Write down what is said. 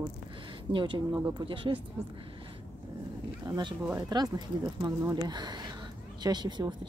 Не очень много путешествует. Она же бывает разных видов магнолия. Чаще всего встречается.